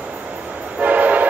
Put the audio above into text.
(no speech)